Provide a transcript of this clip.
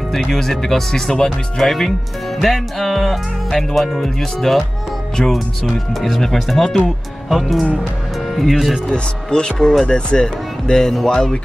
To use it because he's the one who is driving. Then I'm the one who will use the drone. So it is my first time. How to use it? Just push forward, that's it. Then while we